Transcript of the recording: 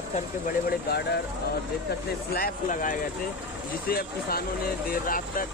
पत्थर के बड़े बड़े गार्डर और देख सकते हैं स्लैब लगाए गए थे, जिसे अब किसानों ने देर रात तक।